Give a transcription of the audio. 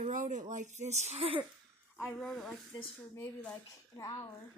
I rode it like this for maybe like an hour.